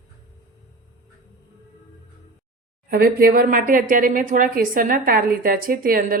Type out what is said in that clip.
હવે ફ્લેવર માટે અત્યારે મેં થોડા કેસરના તાર લીધા છે, તે અંદર.